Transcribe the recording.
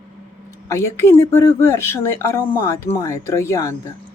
А який неперевершений аромат має троянда!